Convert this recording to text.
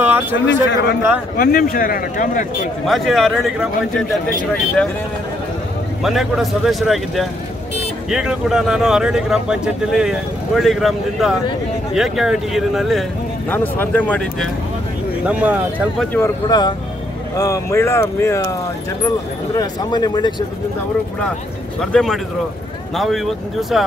R Chandrashekhar ಅಂತ. ಒಂದ್ ನಿಮಿಷ ಇರೋಣ, ಕ್ಯಾಮ್ರಾ ಇಟ್ಕೊಳ್ತೀನಿ. ಮಾಜಿ ಅರಳಿ ಗ್ರಾಮ ಪಂಚಾಯತಿ ಅಧ್ಯಕ್ಷರಾಗಿದ್ದೆ, ಮೊನ್ನೆ ಕೂಡ ಸದಸ್ಯರಾಗಿದ್ದೆ. ಈಗಲೂ ಕೂಡ ನಾನು ಅರಳಿ ಗ್ರಾಮ ಪಂಚಾಯತಿಯಲ್ಲಿ ಕೋಳಿ ಗ್ರಾಮದಿಂದ ಏಕಗಿರಿನಲ್ಲಿ ನಾನು ಸ್ಪರ್ಧೆ ಮಾಡಿದ್ದೆ. ನಮ್ಮ ಚಲಪತಿಯವರು ಕೂಡ ಮಹಿಳಾ ಜನರಲ್ ಅಂದರೆ ಸಾಮಾನ್ಯ ಮಹಿಳಾ ಕ್ಷೇತ್ರದಿಂದ ಅವರು ಕೂಡ ಸ್ಪರ್ಧೆ ಮಾಡಿದರು. ನಾವು ಇವತ್ತಿನ ದಿವಸ.